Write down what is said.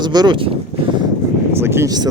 Зберуть. Закінчиться.